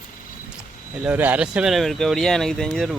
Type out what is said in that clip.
இதில் ஒரு அரச மரம் இருக்கபடியாக எனக்கு தெரிஞ்சது ஒரு.